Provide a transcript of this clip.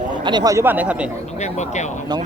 อันนี้พ่ออยู่บ้านไหนครับนี่ น้องแวงบ่อแก้ว น้อง